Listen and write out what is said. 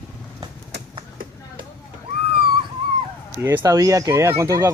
Y esta vía que vea, ¿cuánto va?